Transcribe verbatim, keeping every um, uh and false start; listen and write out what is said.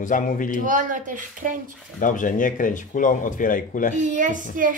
Zamówili. Ono też kręci. Dobrze, nie kręć kulą, otwieraj kulę. I jest.